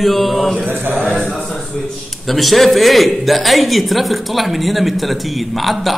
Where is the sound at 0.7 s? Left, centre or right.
Right.